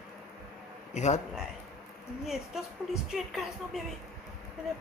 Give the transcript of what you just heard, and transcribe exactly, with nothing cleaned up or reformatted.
You hot? Like, yes, just pull it straight across now, baby.